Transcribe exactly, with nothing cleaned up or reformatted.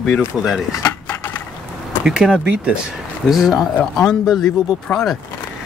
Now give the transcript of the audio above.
Beautiful that is. You cannot beat this. This is an unbelievable product.